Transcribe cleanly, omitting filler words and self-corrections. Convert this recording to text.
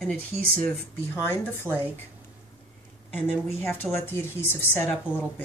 An adhesive behind the flake, and then we have to let the adhesive set up a little bit.